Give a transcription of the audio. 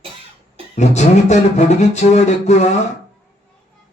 నీ జీవితాన్ని పొడిగించేవాడు ఎక్కువ.